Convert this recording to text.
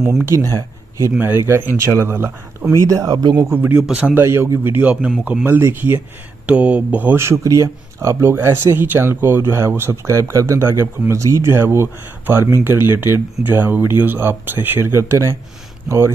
मुमकिन है हीट में आएगा इंशाअल्लाह ताला। तो उम्मीद है आप लोगों को वीडियो पसंद आई होगी। वीडियो आपने मुकम्मल देखी है तो बहुत शुक्रिया। आप लोग ऐसे ही चैनल को जो है वो सब्सक्राइब कर दें ताकि आपको मज़ीद जो है वो फार्मिंग के रिलेटेड जो है वो वीडियोस आपसे शेयर करते रहें। और।